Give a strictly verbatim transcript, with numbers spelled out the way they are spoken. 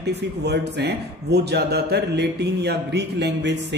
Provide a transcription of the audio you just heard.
Scientific words हैं वो ज़्यादातर लेटिन या ग्रीक लैंग्वेज से।